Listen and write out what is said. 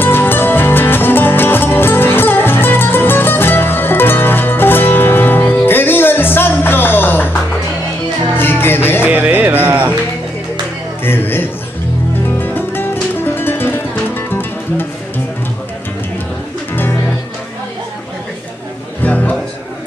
¡Que viva el santo! Y que beba. Que beba. Que beba. Ya, vamos.